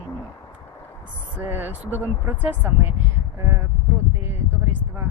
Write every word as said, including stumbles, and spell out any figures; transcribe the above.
З судовими процесами е, проти товариства.